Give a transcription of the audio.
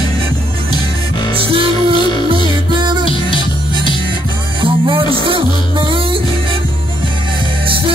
Stick with me, baby. Come on and stick with me.